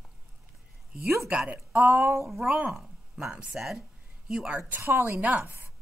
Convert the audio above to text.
You've got it all wrong, Mom said. You are tall enough.